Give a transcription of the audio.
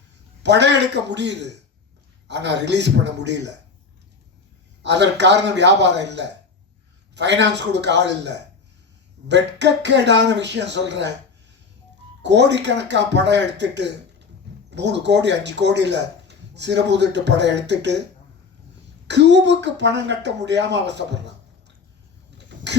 படம் எடுக்க முடியுது, ஆனால் ரிலீஸ் பண்ண முடியல. அதற்கு காரணம் வியாபாரம் இல்லை, ஃபைனான்ஸ் கொடுக்க ஆள் இல்லை. வெட்கக்கேடான விஷயம் சொல்கிறேன், கோடிக்கணக்காக படம் எடுத்துட்டு 3 கோடி 5 கோடியில் சிறுமுதிட்டு படம் எடுத்துட்டு கியூபுக்கு பணம் கட்ட முடியாமல் அவஸ்தைப்படுறான்.